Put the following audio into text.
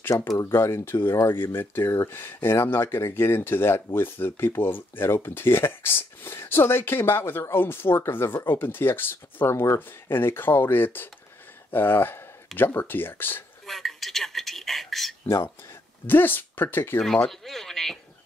Jumper got into an argument there, and I'm not going to get into that with the people at OpenTX. So they came out with their own fork of the OpenTX firmware, and they called it JumperTX. Welcome to JumperTX. Now, this particular mod... Warning.